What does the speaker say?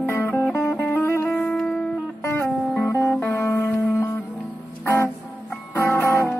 (no speech)